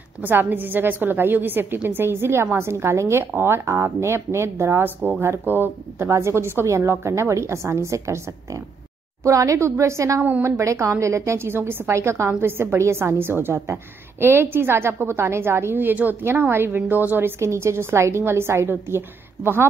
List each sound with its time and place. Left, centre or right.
0.2 s a woman's voice: right
9.2 s a woman's voice: right